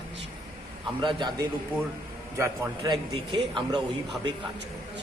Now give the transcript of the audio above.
আমরা যাদের উপর যা কন্ট্রাক্ট দেখে আমরা ওইভাবে কাজ করছি।